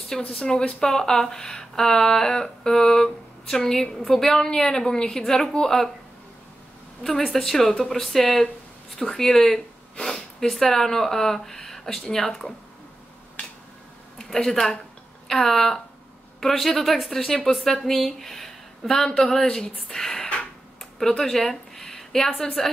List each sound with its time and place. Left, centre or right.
0.4 s speech: centre
5.2 s speech: centre
7.0 s a woman's voice: centre
14.1 s a woman's voice: centre
21.2 s a sound: centre
22.6 s speech: centre